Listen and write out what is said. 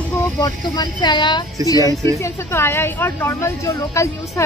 को वर्तमान से आया, CCN से। CCN से तो आया ही, और नॉर्मल जो लोकल न्यूज़ है।